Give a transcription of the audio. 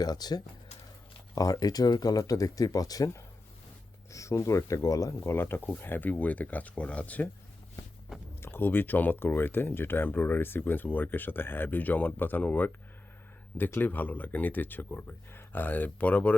আছে। আর এটার কালারটা দেখতেই পাচ্ছেন, সুন্দর একটা গলা, গলাটা খুব হ্যাভি ওয়েতে কাজ করা আছে, খুবই চমৎকার ওয়েতে, যেটা এমব্রয়ডারি সিকোয়েন্স ওয়ার্কের সাথে হ্যাভি জমাট বাঁধানো ওয়ার্ক, দেখলেই ভালো লাগে, নিতে ইচ্ছে করবে। আর বরাবর।